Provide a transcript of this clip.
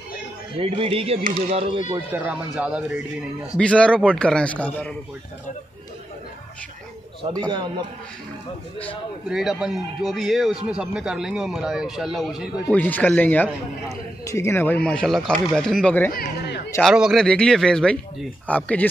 Rate भी ठीक है, 20,000 रुपये कोट कर रहा हूँ, ज़्यादा भी रेट भी नहीं है। 20,000 रुपये कोट कर रहे हैं इसका। 20,000 रुपये कोट कर रहा हूँ सभी का, मतलब रेट अपन जो भी है उसमें सब में कर लेंगे और इंशाल्लाह कोशिश कर लेंगे आप, ठीक है ना भाई। माशाल्लाह काफ़ी बेहतरीन बकरे हैं, चारों बकरे देख लिए फैज़ भाई जी आपके जिस।